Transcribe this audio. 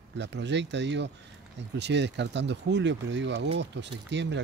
La proyecta, digo, inclusive descartando julio, pero digo agosto, septiembre.